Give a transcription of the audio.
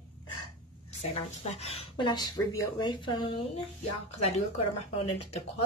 Said on the spot when I should review my phone, y'all, because I do record on my phone and the quality.